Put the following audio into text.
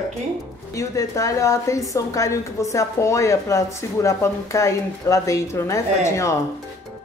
Aqui. E o detalhe é a atenção, o carinho que você apoia pra segurar, pra não cair lá dentro, né, Fadinha? Ó.